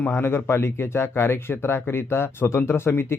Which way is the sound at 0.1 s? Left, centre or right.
Left.